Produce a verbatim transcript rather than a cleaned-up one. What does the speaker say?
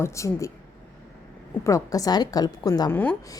వచ్చింది. ఇప్పుడు ఒక్కసారి కలుపుకుందాము.